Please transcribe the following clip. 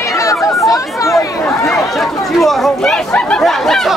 That's what you are, homeboy. Yeah, what's up?